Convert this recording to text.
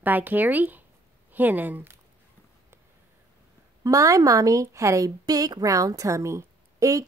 By Carrie Hennon. My mommy had a big round tummy. It